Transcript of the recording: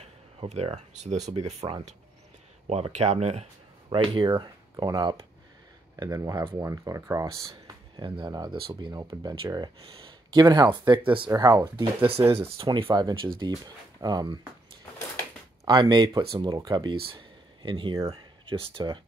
over there. So this will be the front. We'll have a cabinet right here going up, and then we'll have one going across, and then this will be an open bench area. Given how thick this, or how deep this is, it's 25 inches deep. I may put some little cubbies in here just to